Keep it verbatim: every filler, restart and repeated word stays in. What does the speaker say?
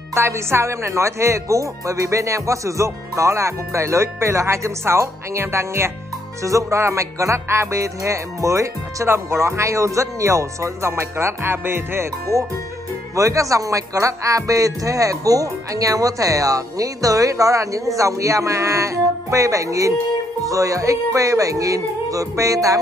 Tại vì sao em lại nói thế hệ cũ? Bởi vì bên em có sử dụng đó là cục đẩy lờ ích pê lờ hai chấm sáu, anh em đang nghe. Sử dụng đó là mạch Class a bê thế hệ mới, chất âm của nó hay hơn rất nhiều so với dòng mạch Class a bê thế hệ cũ. Với các dòng mạch Class a bê thế hệ cũ, anh em có thể nghĩ tới đó là những dòng Yamaha P bảy nghìn, rồi ích pê bảy nghìn, rồi P tám.